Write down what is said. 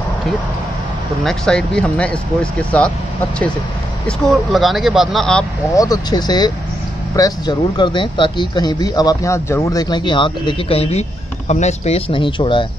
ठीक है, तो नेक्स्ट साइड भी हमने इसको इसके साथ अच्छे से, इसको लगाने के बाद ना आप बहुत अच्छे से प्रेस ज़रूर कर दें ताकि कहीं भी, अब आप यहाँ ज़रूर देख लें कि यहाँ देखिए कहीं भी हमने स्पेस नहीं छोड़ा है।